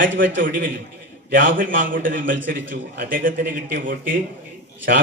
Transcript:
രാജിവെച്ച ഒടുവിൽ രാഹുൽ മാങ്കൂട്ടത്തിൽ മത്സരിച്ചു. അദ്ദേഹത്തിന് കിട്ടിയ വോട്ട്.